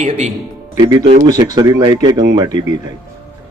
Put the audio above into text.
હતી. ટીબી તો એવું છે કે શરીરના એક એક અંગમાં ટીબી થાય.